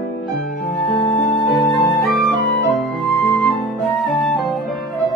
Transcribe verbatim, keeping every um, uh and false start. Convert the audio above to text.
(no speech)